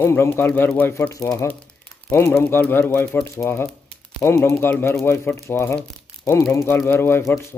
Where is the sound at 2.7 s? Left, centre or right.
Left.